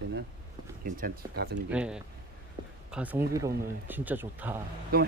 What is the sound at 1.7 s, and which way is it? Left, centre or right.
Speech, centre.